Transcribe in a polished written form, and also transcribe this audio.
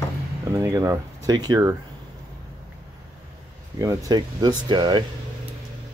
And then you're gonna take this guy.